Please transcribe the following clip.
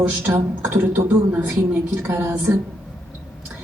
Który tu był na filmie kilka razy.